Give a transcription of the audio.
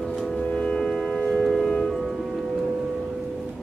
(no speech)